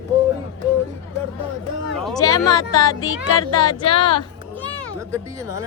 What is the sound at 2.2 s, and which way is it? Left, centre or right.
Speech, centre.